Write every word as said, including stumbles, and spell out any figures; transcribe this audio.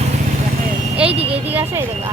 এইদিকে এইদিকে আসো, এই দেখো।